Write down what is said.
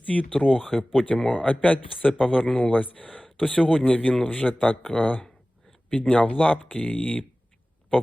Трохи, потім опять все повернулось. То сьогодні він вже так підняв лапки і.